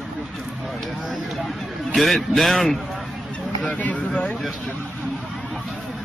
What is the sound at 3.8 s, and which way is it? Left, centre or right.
Speech, left.